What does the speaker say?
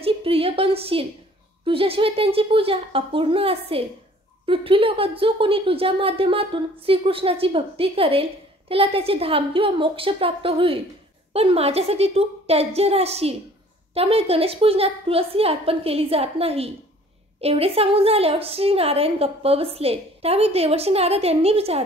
प्रिय बनशील. तुझ्याशिवाय त्यांची पूजा अपूर्ण असेल. पृथ्वीलोकात जो कोणी तुझ्या माध्यमातून श्रीकृष्णाची भक्ती करेल त्याला त्याचे धाम किंवा मोक्ष प्राप्त होईल, पण माझ्यासाठी तू त्याज्य राहशील. त्यामुळे गणेश पूजनात तुळस ही अर्पण केली जात नाही. एवढे सांगून झाल्यावर श्री नारायण गप्प बसले. त्यावेळी देवर्षी नारद यांनी विचारले.